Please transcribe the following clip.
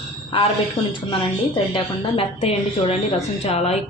ఆరబెట్టుకుని ఉంచుకున్నానండి, తడి లేకుండా. మెత్తయండి చూడండి, రసం చాలా.